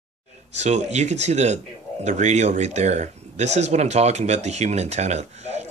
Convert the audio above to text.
So you can see the radio right there. This is what I'm talking about, the human antenna.